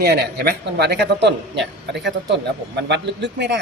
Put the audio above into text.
เนี่ยเห็นไหมมันวัดได้แค่ต้นๆเนี่ยวัดได้แค่ต้นๆแล้วผมมันวัดลึกๆไม่ได้